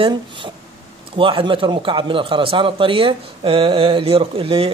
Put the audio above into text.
1 متر مكعب من الخرسانة الطرية.